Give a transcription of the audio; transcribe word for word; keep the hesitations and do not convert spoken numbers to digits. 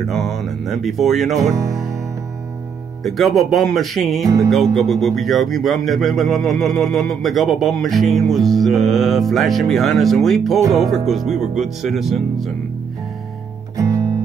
On, and then before you know it, the Gubba Bum machine, the go gubba bum the Gubba Bum machine was uh, flashing behind us, and we pulled over because we were good citizens, and.